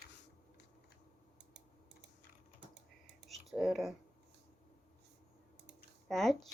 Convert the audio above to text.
Чотири. П'ять.